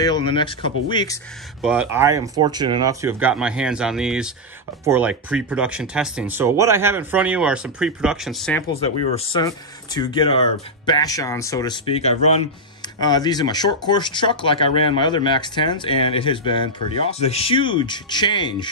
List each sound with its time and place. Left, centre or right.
0.0 s speech: centre
1.6 s speech: centre
8.7 s speech: centre